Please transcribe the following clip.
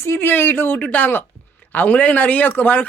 CBI கிட்ட விட்டுட்டாங்க. அவங்களே நிறைய வழக்கு.